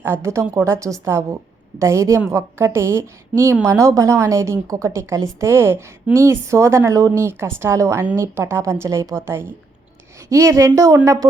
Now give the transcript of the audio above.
అద్భుతం కూడా చూస్తావు. ధైర్యం ఒక్కటి, నీ మనోబలం అనేది ఇంకొకటి కలిస్తే నీ శోధనలు, నీ కష్టాలు అన్నీ పటాపంచలైపోతాయి. ఈ రెండు ఉన్నప్పుడు.